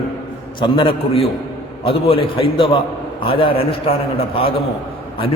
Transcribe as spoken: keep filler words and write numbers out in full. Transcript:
ചന്ദനക്കുറിയോ അതുപോലെ ഹൈന്ദവ ആചാരാനുഷ്ഠാനങ്ങളുടെ ഭാഗമോ അനു.